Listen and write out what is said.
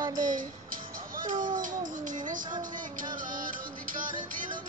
নেই।